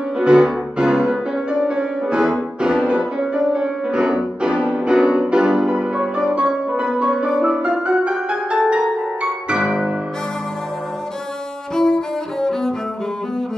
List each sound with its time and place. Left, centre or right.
0.2 s music: right
9.6 s music: centre
11.7 s cello: centre